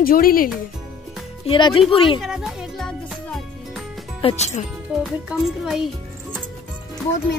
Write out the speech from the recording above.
जोड़ी ले ली है। ये राजनपुरी है। करा था 1,10,000 की। अच्छा, तो फिर कम करवाई बहुत।